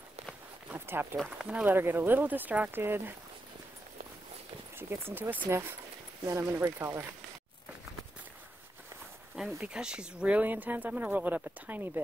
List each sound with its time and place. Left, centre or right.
0.7 s a sound: right
1.4 s speech: centre
1.7 s speech: right
4.7 s speech: right
9.6 s speech: centre; by 12.0 s right